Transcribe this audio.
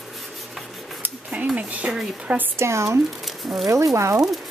Okay, make sure you press down really well.